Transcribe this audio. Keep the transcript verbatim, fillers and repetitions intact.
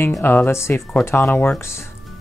Uh, let's see if Cortana works.